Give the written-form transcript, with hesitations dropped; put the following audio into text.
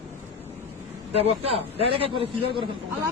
যাবো একটা ডাইরেক্ট একবারে ক্লিয়ার করে ফেলবো।